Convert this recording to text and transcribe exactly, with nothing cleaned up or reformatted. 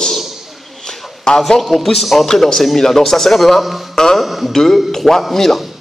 Avant qu'on puisse entrer dans ces mille ans. Donc ça serait vraiment un, deux, trois mille ans.